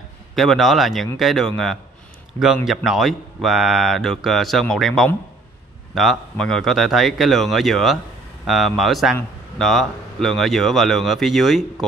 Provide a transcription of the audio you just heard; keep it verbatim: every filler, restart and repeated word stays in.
Kế bên đó là những cái đường gân dập nổi và được sơn màu đen bóng. Đó, mọi người có thể thấy cái lường ở giữa à, mở xăng đó, lường ở giữa và lường ở phía dưới của.